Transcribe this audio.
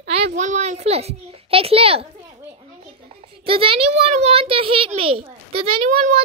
I have one rotten flesh. Hey, Claire. Does anyone want to hit me? Does anyone want